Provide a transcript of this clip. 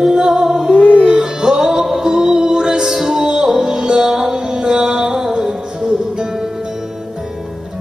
Oppure suona nato.